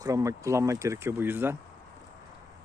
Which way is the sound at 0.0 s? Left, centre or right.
Centre.